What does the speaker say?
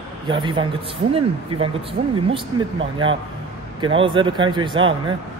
Ja, wir waren gezwungen, wir mussten mitmachen. Ja, genau dasselbe kann ich euch sagen, ne?